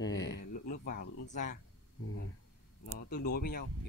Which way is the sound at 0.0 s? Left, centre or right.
Left.